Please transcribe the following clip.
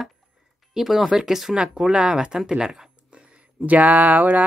Y podemos ver que es una cola bastante larga. Ya ahora.